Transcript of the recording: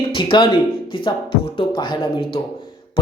ठिकाणी तिचा फोटो पाहायला मिळतो.